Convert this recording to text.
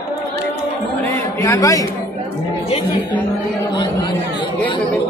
अरे भाई।